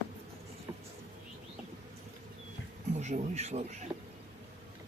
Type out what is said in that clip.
Може, вийшла вже.